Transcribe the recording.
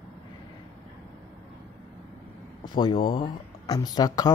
For your Hamster.